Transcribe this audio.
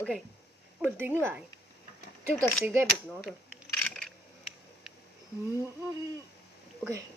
Ok, bình tĩnh lại. Chúng ta sẽ ghép được nó thôi. Ok.